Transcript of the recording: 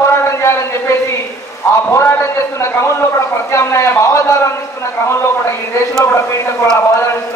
పోరాటం చేయాలని చెప్పేసి ఆ పోరాటం చేస్తున్న క్రమంలో కూడా ప్రత్యామ్నాయ భావజాలం అందిస్తున్న క్రమంలో కూడా ఈ దేశంలో కూడా పీడిత కులాల భావజాలం.